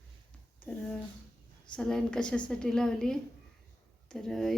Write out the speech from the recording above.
तर सलाईन कशासाठी लावली तर?